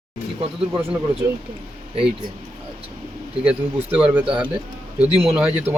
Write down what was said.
কি কতদূর পড়াশোনা করেছো? এইটে। আচ্ছা ঠিক আছে, তুমি বুঝতে পারবে তাহলে। যদি মনে হয় যে তোমার।